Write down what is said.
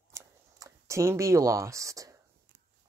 Team B lost.